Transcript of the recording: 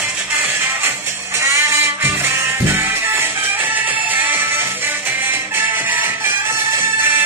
(no speech)